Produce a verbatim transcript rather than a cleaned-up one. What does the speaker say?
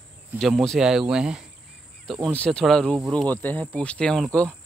जम्मू से आए हुए हैं, तो उनसे थोड़ा रूबरू होते हैं, पूछते हैं उनको।